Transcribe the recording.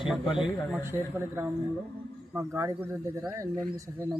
మాకు షేర్పల్లి గ్రామంలో మా గాడిగుడ్డ దగ్గర 88 సర్వే.